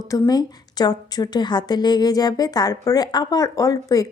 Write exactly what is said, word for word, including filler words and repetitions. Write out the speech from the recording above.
প্রথমে চটচটে হাতে লেগে যাবে, তারপরে আবার অল্প।